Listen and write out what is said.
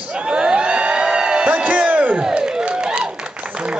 Thank you!